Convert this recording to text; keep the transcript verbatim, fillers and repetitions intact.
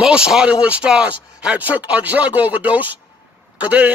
Most Hollywood stars had took a drug overdose because they